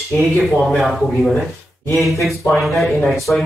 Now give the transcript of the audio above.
A के form में आपको गिवन है। ये एक फिक्स पॉइंट है इन XY।